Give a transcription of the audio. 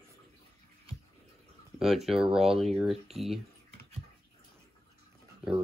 Mojo Rawley Ricky.